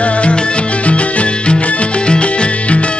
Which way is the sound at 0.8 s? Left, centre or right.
Left.